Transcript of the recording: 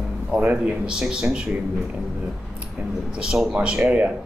Already in the 6th century in the Saltmarsh area.